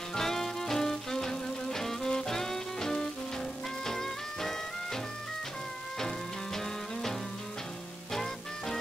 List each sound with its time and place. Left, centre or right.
0.1 s music: centre